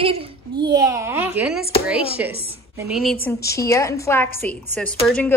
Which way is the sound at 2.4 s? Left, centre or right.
Centre.